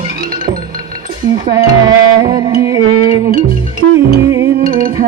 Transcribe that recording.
แฟนหญิงกิน